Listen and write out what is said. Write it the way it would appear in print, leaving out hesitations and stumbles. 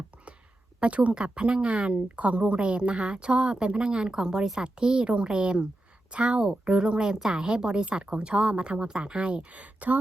ประชุมกับพนักงานของโรงแรมนะคะ ช่อเป็นพนักงานของบริษัทที่โรงแรมเช่าหรือโรงแรมจ่ายให้บริษัทของช่อมาทำความสะอาดให้ช่อ